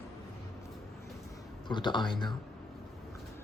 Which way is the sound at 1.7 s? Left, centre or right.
Centre.